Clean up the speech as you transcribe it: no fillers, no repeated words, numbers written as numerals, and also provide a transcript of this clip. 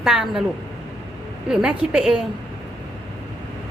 ตามนะลูก หรือแม่คิดไปเอง